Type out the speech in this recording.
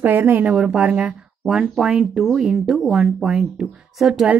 ஸ்கொயர்னால் என்ன வரும் பாருங்கள், 1.2 into 1.2. So 12.